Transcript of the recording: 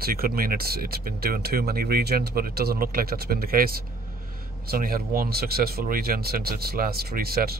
Could mean it's been doing too many regens, but it doesn't look like that's been the case. It's only had one successful regen since its last reset.